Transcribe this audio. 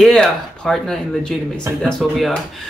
Yeah, partner in legitimacy. That's what we are.